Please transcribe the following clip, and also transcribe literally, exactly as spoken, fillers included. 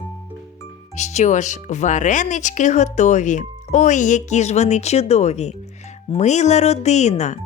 Що ж, варенички готові. Ой, які ж вони чудові! Мила родина!